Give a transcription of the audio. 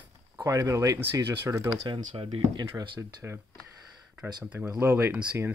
quite a bit of latency just sort of built in, so I'd be interested to try something with low latency and